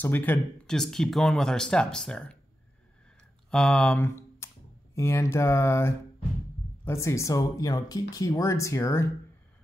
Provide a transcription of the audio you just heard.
So we could just keep going with our steps there. Let's see, so, you know, key words here.